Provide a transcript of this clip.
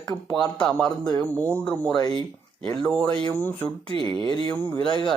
பார்த்து அமர்ந்து 3 முறை எல்லோரையும் சுற்றி எரியும் விறகு.